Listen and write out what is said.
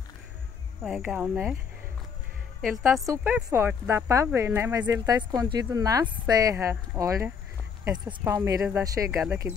Legal, né? Ele tá super forte, dá pra ver, né? Mas ele tá escondido na serra. Olha essas palmeiras da chegada aqui.